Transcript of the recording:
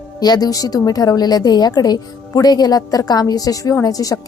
या दिवशी तुम्ही ठरवलेल्या ध्येयाकडे पुढे गेलात तर काम यशस्वी होण्याची शक्यता.